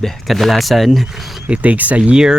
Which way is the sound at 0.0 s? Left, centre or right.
Centre.